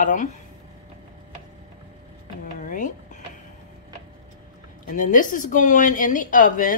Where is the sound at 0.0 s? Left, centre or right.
Left.